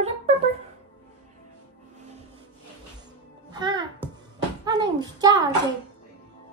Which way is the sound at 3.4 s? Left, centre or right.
Centre.